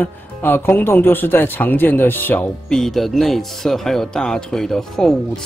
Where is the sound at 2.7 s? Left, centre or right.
Centre.